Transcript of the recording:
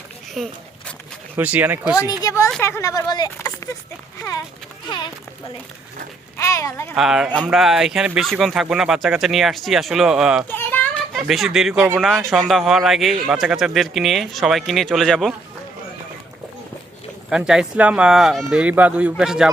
খুশি, অনেক খুশি। ও নিজে বলছে, এখন আবার বলে আস্তে আস্তে হ্যাঁ হ্যাঁ বলে। এই ভালো লাগে না। আর আমরা এখানে বেশিক্ষণ থাকবো না, বাচ্চা কাচ্চা নিয়ে আসছি আসলে, বেশি দেরি করব না, সন্ধ্যা হওয়ার আগে বাচ্চা কাচ্চাদেরকে নিয়ে সবাইকে নিয়ে চলে যাব। কারণ চাইছিলাম বেড়িবাঁধ ওই পাশে যাব।